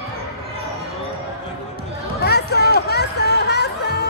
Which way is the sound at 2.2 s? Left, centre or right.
Left.